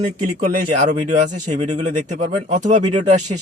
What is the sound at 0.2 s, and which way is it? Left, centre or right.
A man's voice, right.